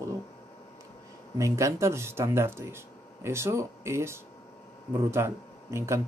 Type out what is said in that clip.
Me encantan los estandartes. Eso es brutal. Me encanta.